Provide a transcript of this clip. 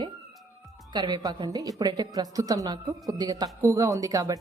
కరివేపాకు అండి. ఇప్పుడైతే ప్రస్తుతం నాకు కొద్దిగా తక్కువగా ఉంది కాబట్టి.